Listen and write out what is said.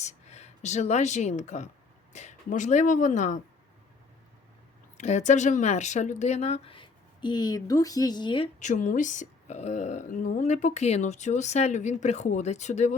Жила жінка. Можливо, вона, це вже вмерша людина, і дух її чомусь ну, не покинув цю оселю, він приходить сюди в